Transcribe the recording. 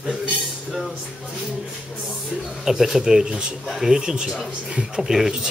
A bit of urgency. Urgency. Probably urgency.